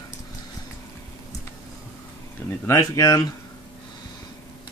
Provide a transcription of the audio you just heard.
Gonna need the knife again.